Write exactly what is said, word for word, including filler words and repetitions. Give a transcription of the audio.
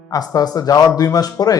আস্তে আস্তে যাওয়ার দুই মাস পরে।